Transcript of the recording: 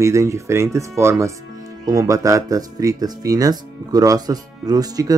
Em diferentes formas, como batatas fritas finas, grossas, rústicas.